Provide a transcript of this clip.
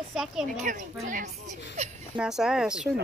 Second best friend. That's ass, Trina.